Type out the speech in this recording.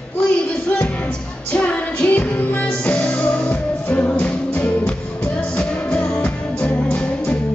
We be friends, trying to keep myself away from you. You're so bad, bad.